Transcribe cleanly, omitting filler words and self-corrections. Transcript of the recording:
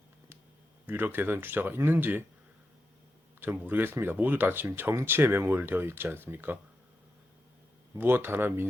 유력 대선 주자가 있는지 전 모르겠습니다. 모두 다 지금 정치에 매몰되어 있지 않습니까? 무엇 하나.